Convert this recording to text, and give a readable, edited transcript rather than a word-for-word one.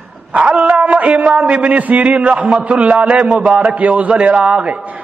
علامہ امام ابن سیرین رحمت الله علیه مبارک یو ځل راغی۔